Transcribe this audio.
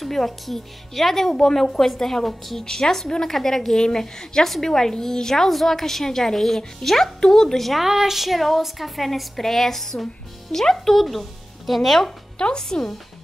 Subiu aqui, já derrubou meu coisa da Hello Kitty, já subiu na cadeira gamer, já subiu ali, já usou a caixinha de areia, já tudo, já cheirou os café Nespresso, já tudo, entendeu? Então assim,